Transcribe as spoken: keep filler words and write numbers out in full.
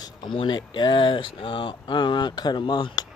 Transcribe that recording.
I'm on that gas now. Run around, cut them off.